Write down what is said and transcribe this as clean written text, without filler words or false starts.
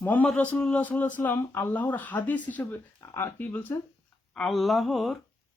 মোহাম্মদ রাসুলুল্লাহ সাল্লাহ সাল্লাম আল্লাহর হাদিস হিসেবে কি বলছে, আল্লাহর